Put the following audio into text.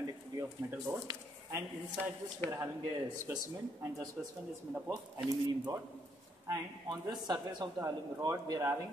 Conductivity of metal rod, and inside this we are having a specimen, and the specimen is made up of aluminum rod, and on this surface of the aluminum rod we are having